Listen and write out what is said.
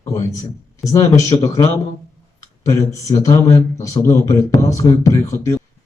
Коїться. Знаємо, що до храму перед святами, особливо перед Пасхою, приходили.